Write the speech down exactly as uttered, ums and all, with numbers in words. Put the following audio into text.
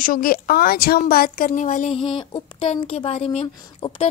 होंगे। आज हम बात करने वाले हैं उपटन के बारे में। उपटन।